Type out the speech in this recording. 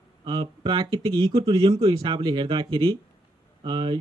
प्राकृतिक इको टुरिज्मको हिसाबले हेर्दाखेरि।